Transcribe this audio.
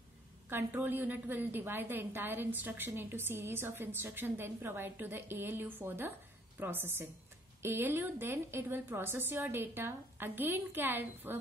Control unit will divide the entire instruction into series of instruction, then provide to the ALU for the processing. ALU, then it will process your data, again.